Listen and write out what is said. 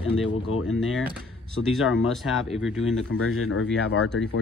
And they will go in there. So these are a must-have if you're doing the conversion or if you have R34.